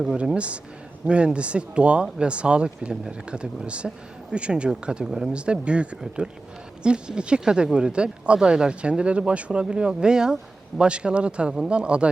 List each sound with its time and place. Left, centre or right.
0.0 s speech: centre